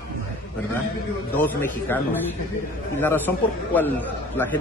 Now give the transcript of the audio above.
¿Verdad? Dos mexicanos. Y la razón por cual la gente